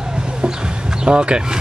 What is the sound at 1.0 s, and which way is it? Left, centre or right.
Speech, right.